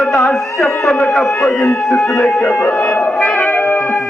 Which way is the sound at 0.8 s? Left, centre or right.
Centre.